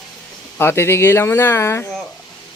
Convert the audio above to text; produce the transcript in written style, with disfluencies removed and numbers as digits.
O, titigilan mo na ah.